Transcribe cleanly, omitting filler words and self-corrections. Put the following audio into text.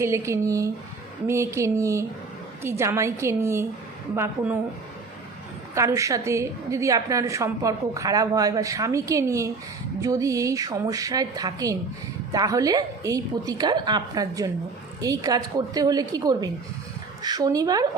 ছেলেকে নিয়ে, মেয়েকে নিয়ে, কি জামাইকে নিয়ে, বা কোনো কারোর সাথে যদি আপনার সম্পর্ক খারাপ হয়, বা স্বামীকে নিয়ে যদি এই সমস্যায় থাকেন, তাহলে এই প্রতিকার আপনার জন্য। এই কাজ করতে হলে কি করবেন? শনিবার।